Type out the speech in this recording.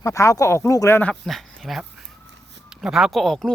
มะพร้าวก็ออกลูกแล้วนะครับนะเห็นไหมครับ มะพร้าวก็ออกลูก